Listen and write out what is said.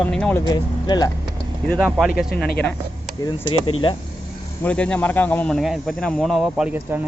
வாங்கினீங்கன்னா உங்களுக்கு இல்லை இதுதான் பாலிகாஸ்ட்டுன்னு நினைக்கிறேன், எதுன்னு சரியாக தெரியல. உங்களுக்கு தெரிஞ்சால் மறக்காம கமெண்ட் பண்ணுங்கள். இதை பற்றி நான் மோனோவா பாலிகாஸ்டான்னு.